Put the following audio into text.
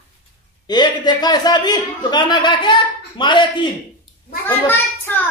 एक देखा ऐसा भी तो गाना गा के मारे तीर।